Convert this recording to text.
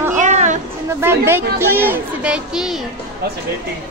Oo. Sino ba? Becky. Si Becky. Oh, si Betty.